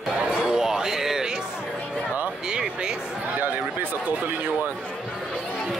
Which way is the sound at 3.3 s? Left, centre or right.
Right.